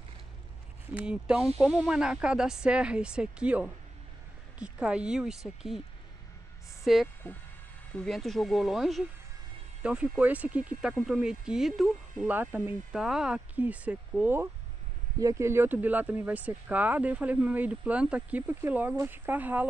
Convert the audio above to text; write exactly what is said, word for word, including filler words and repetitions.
E então, como o manacá da serra, esse aqui, ó, que caiu, isso aqui, seco, que o vento jogou longe. Então ficou esse aqui que tá comprometido, lá também tá, aqui secou. E aquele outro de lá também vai secar. Daí eu falei pro meu marido, planta aqui, porque logo vai ficar ralo.